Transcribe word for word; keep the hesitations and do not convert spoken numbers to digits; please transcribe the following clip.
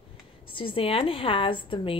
Suzanne has the